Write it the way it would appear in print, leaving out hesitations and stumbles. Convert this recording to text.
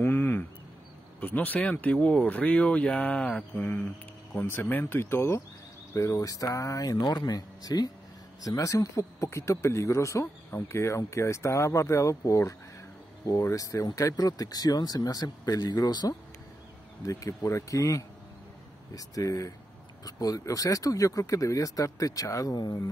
Un, pues no sé, antiguo río ya con cemento y todo, pero está enorme, ¿sí? Se me hace un poquito peligroso, aunque está bardeado por aunque hay protección, se me hace peligroso de que por aquí, pues, o sea, esto yo creo que debería estar techado.